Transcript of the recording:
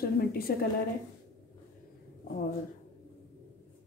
मिट्टी सा कलर है और।